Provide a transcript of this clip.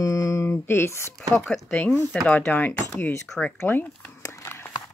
This pocket thing that I don't use correctly.